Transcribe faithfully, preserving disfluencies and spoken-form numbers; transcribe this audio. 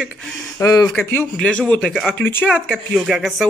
В копилку для животных. А ключа от копилки, оказывается,